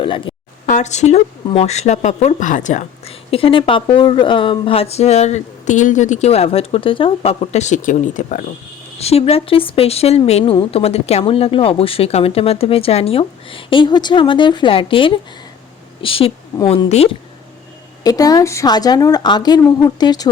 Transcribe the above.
লাগে। আর ছিল মশলা পাঁপড় ভাজা। এখানে পাঁপড় ভাজার তেল যদি কেউ অ্যাভয়েড করতে চাও, পাঁপড়টা সেঁকেও নিতে পারো। শিবরাত্রি স্পেশাল মেনু তোমাদের কেমন লাগলো অবশ্যই কমেন্টের মাধ্যমে জানিও। এই হচ্ছে আমাদের ফ্ল্যাটের শিব মন্দির। এটা সাজানোর আগের মুহূর্তের।